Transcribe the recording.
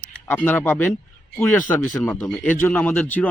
আপনারা পাবেন কুরিয়ার সার্ভিসের মাধ্যমে। এর জন্য আমাদের জিরো।